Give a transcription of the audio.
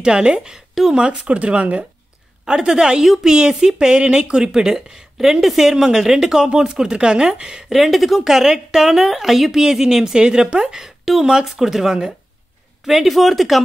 எழுதிட்டாலே 2 marks கொடுத்துருவாங்க. அடுத்தது IUPAC பெயரினை குறிப்பிடு. ரெண்டு சேர்மங்கள், ரெண்டு காம்பவுண்ட்ஸ் கொடுத்துருக்காங்க. ரெண்டுத்துக்கும் கரெக்டான IUPAC names எழுதுகிறப்ப 2 marks கொடுத்துருவாங்க. 24th.